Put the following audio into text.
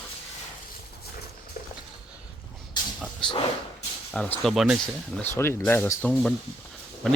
આ રસ્તો બને છે, એટલે સોરી, એટલે રસ્તો હું બની.